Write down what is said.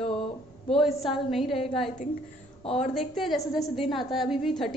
तो वो इस साल नहीं रहेगा I think. और देखते हैं जैसे जैसे दिन आता है। अभी भी 30।